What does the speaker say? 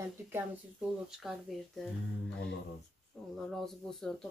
Ukamiz 100 dollar chiqarib berdi. Alloh rozi. Alloh rozi bo'lsin.